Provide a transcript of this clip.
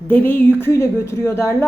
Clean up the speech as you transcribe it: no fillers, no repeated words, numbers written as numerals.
Deveyi yüküyle götürüyor derler.